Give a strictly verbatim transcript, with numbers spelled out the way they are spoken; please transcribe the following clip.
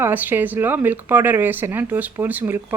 ఆ స్టేజ్లో milk powder వేసాను, two spoons milk.